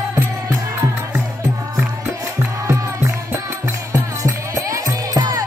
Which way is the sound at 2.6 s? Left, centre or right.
Right.